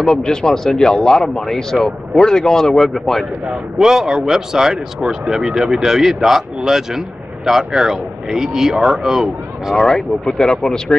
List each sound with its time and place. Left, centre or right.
0.0 s speech: centre
3.4 s speech: centre
9.8 s speech: centre